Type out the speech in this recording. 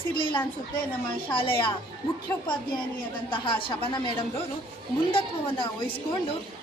ಇರಲಿಲ್ಲ ಅನಿಸುತ್ತೆ. ನಮ್ಮ ಶಾಲೆಯ ಮುಖ್ಯೋಪಾಧ್ಯಾಯಿನಿಯಾದಂತಹ ಶಬಾನಾ ಮೇಡಮ್ರವರು ಮುಂದತ್ವವನ್ನು ವಹಿಸ್ಕೊಂಡು.